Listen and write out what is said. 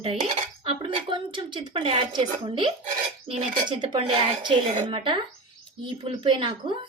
ఉంటాయి. అప్పుడు మీరు కొంచెం చింతపండు యాడ్ చేసుకోండి. నేనైతే చింతపండు యాడ్ చేయలేదన్నమాట. ఈ పులుపే నాకు.